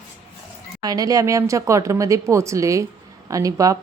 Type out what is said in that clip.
Finally आम्ही आमच्या क्वार्टरमध्ये पोहोचले आणि बाप.